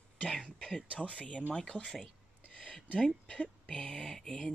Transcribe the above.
Don't put toffee in my coffee. Don't put beer in.